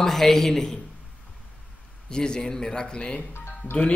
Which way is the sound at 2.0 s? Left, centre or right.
Centre.